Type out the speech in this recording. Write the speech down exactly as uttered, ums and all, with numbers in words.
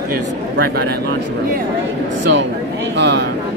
Is right by that laundry room. So, uh,